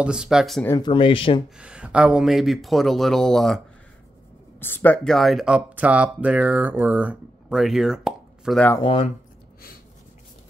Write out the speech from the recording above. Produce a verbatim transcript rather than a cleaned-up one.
The specs and information. I will maybe put a little uh, spec guide up top there or right here for that one.